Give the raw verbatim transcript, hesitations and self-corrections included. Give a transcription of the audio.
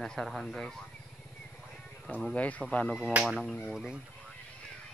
Nasarhan guys. Tama guys, paano gumawa ng uling.